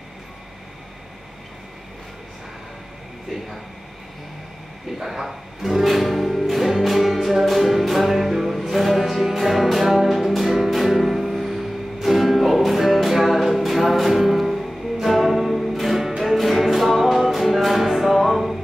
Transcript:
3 4ครับ ปิดก่อนครับ ยังมีเธอมาดูเธอที่งาม โอ้แม่งามคำ ดำเป็นสองหน้าสอง